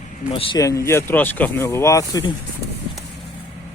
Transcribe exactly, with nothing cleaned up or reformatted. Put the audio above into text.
В машині є трошки гнилуватої.